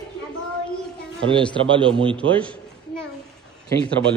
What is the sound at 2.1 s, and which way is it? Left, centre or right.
Speech, centre.